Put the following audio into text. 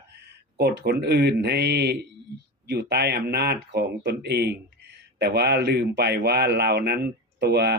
กดคนอื่นให้ อยู่ใต้อำนาจของตนเอง แต่ว่าลืมไปว่าเรานั้นตัว